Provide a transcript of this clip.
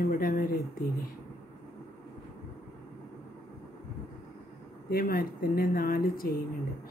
ഇവിടെ വരെ എത്തിയില്ലേ? ഇതേമാതിരി തന്നെ 4 ചെയിൻ ഇടുക.